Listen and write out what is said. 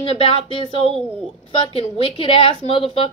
About this old fucking wicked ass motherfucker.